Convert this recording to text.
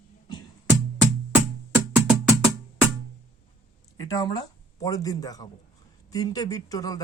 এটা আমরা পরের দিন দেখাবো। তিনটে বিট টোটাল।